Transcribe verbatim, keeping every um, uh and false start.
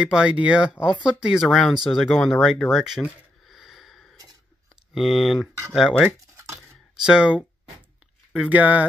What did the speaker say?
Idea. I'll flip these around so they go in the right direction. And that way. So we've got